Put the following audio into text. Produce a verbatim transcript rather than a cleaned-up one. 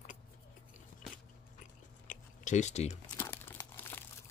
Tasty.